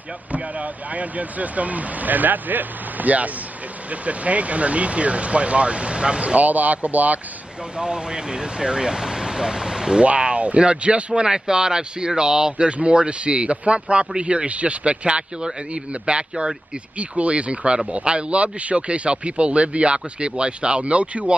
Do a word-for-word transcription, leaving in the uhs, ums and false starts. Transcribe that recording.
Yep, we got uh, the IonGen system, and that's it. Yes. It's, it's just the tank underneath here is quite large. It's probably all the aqua blocks. It goes all the way into this area. So. Wow. You know, just when I thought I've seen it all, there's more to see. The front property here is just spectacular, and even the backyard is equally as incredible. I love to showcase how people live the aquascape lifestyle. No two